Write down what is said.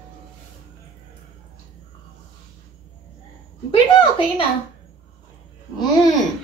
ಬಿಡು ಕೈನ.